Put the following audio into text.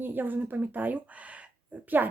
Я вже не пам'ятаю. 5.